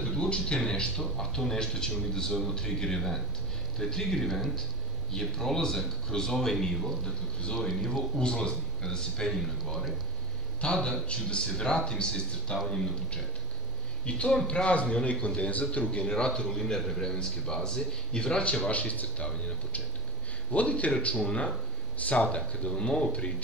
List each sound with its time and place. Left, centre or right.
0.0 s a sound: centre
0.6 s speech: centre
7.1 s speech: centre
7.6 s speech: centre
8.2 s speech: centre
10.6 s speech: centre
16.1 s speech: centre